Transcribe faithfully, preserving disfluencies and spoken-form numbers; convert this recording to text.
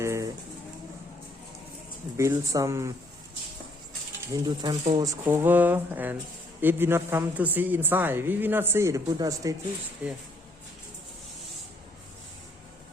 Build some Hindu temples cover, and if we not come to see inside, we will not see the Buddha statues here.